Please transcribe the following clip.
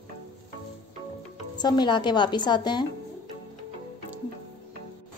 सब मिला के वापस आते हैं।